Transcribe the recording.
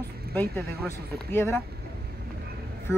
20 de gruesos de piedra.